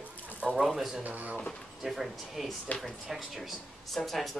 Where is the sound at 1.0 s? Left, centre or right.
Right.